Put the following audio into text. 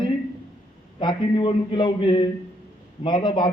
काकी निवडणुकीला उभी आहे, माझा बाबा.